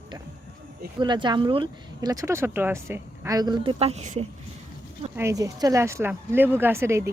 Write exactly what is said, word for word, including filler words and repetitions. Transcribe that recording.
এগুলা জামরুল, এগুলা ছোট ছোট আছে, আর ওগুলোতে পাকিছে। এই যে চলে আসলাম লেবু গাছের এইদিকে।